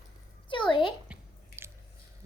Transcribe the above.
Joey.